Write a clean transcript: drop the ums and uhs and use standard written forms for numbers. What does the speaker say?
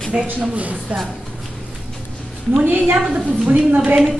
Вечна младостта. Но ние няма да позволим на времето.